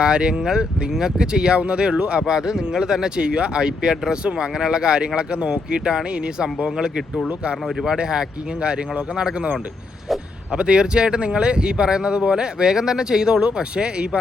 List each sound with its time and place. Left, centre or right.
0.0 s speech: right
1.5 s speech: right
3.2 s speech: right
10.5 s speech: right